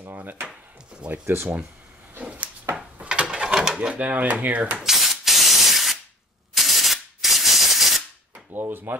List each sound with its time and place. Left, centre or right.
0.1 s speech: right
1.2 s speech: right
2.7 s drawer open or close: right
3.9 s speech: right
4.7 s rub: centre
6.5 s spray: centre
8.5 s speech: right